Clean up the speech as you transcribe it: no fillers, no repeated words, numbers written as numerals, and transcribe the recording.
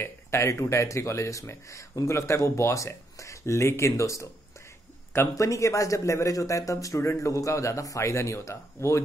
Tier 2 tier 3 colleges में, उनको लगता है वो बॉस है। लेकिन दोस्तों, कंपनी के पास जब लेवरेज होता है तब स्टूडेंट लोगों का ज़्यादा फायदा नहीं होता। वो।